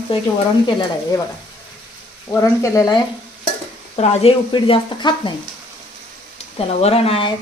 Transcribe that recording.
की वरण केलेलं आहे. हे बघा, वरण केलेलं आहे. तर अजय उपीट जास्त खात नाही, त्याला वरण आहे.